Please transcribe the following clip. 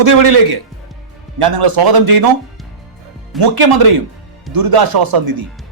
പുതിയ വീഡിയോയിലേക്ക് ഞാൻ നിങ്ങളെ സ്വാഗതം ചെയ്യുന്നു. മുഖ്യമന്ത്രിയും ദുരിതാശ്വാസ നിധി.